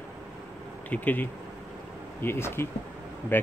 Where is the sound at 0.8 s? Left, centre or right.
Left.